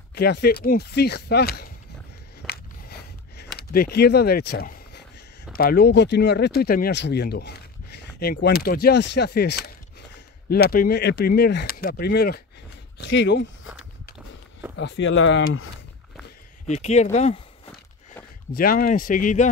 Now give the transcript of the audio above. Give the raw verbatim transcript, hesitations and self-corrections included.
Que hace un zigzag de izquierda a derecha, para luego continuar recto y terminar subiendo. En cuanto ya se hace la primer, el primer, la primer giro hacia la izquierda, ya enseguida.